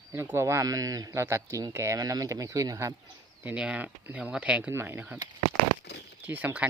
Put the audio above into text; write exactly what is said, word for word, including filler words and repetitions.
ไม่ต้องกลัวว่ามันเราตัดกิ่งแก่มันแล้วมันจะไม่ขึ้นนะครับเดี๋ยวนี้เดี๋ยวมันก็แทงขึ้นใหม่นะครับ ที่สำคัญ